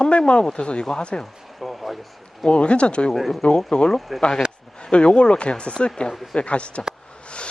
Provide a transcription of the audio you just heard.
300만 원 보태서 이거 하세요. 알겠어요. 괜찮죠? 요걸로? 네. 알겠습니다. 요걸로 계약서 쓸게요. 네, 가시죠.